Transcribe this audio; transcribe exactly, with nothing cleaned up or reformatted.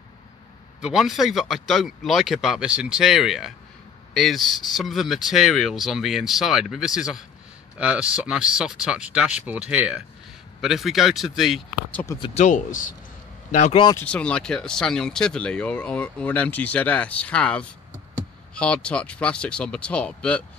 The one thing that I don't like about this interior is some of the materials on the inside. I mean, this is a, a nice soft touch dashboard here, but if we go to the top of the doors, now granted something like a SsangYong Tivoli or, or, or an M G Z S have hard touch plastics on the top, but